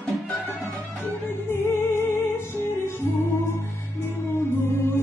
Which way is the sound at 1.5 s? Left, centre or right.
Left.